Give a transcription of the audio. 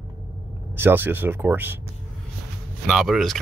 Celsius, of course. Nah, but it is